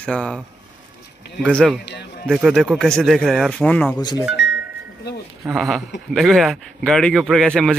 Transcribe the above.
साहब गजब, देखो देखो कैसे देख रहा है यार, फोन ना घुस ले। हाँ देखो यार गाड़ी के ऊपर कैसे मजे।